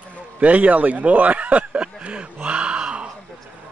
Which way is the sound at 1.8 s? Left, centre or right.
Right.